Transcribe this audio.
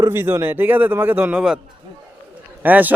পিছনে, ঠিক আছে, তোমাকে ধন্যবাদ। হ্যাঁ।